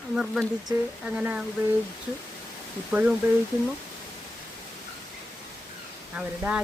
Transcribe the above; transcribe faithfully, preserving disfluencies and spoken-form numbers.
നിർബന്ധിച്ച് അങ്ങനെ ഉപയോഗിച്ചു, ഇപ്പോഴും ഉപയോഗിക്കുന്നു. അവരുടെ.